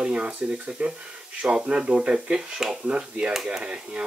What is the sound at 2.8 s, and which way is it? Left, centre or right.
Speech, right.